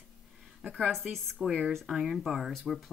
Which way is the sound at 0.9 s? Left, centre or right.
Centre.